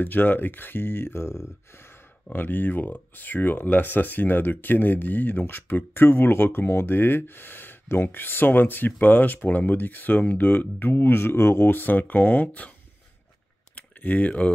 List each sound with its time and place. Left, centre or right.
0.0 s speech: left
2.3 s speech: left
13.7 s a sound: left